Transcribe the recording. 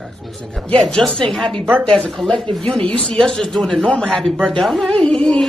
Yeah, just sing happy birthday as a collective unit. You see us just doing the normal happy birthday. I'm like,